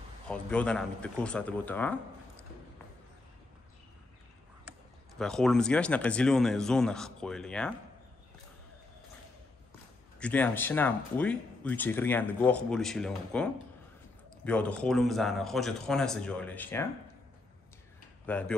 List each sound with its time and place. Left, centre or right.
0.3 s speech: centre
5.2 s speech: centre
10.1 s speech: centre
18.3 s speech: centre